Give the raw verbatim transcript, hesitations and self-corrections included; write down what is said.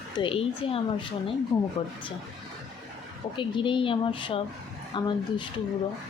তো এই যে আমার সোনাই ঘুম করছে, ওকে ঘিরেই আমার সব, আমার দুষ্টু বুড়ো।